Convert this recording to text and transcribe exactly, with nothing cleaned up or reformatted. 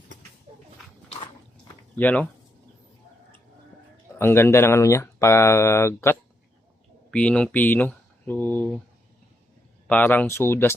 Yan oh. Ang ganda ng ano niya, pagkat pinong-pino. So parang sudas.